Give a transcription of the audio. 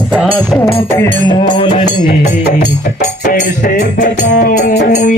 सांसों के मोल रे, कैसे बताऊं।